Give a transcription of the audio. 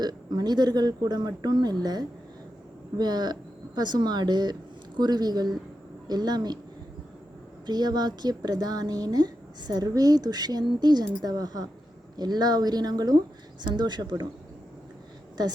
மனிதர்கள் கூட மட்டும் இல்லை, பசுமாடு, குருவிகள் எல்லாமே. பிரியவாக்கிய பிரதானேன சர்வே துஷ்யந்தி ஜந்தவஹா, எல்லா உயிரினங்களும் சந்தோஷப்படும்.